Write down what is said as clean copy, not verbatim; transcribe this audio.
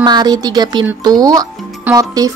Lemari 3 pintu motif.